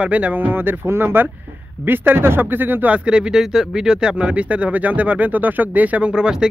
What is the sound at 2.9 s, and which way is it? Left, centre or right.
Speech, right.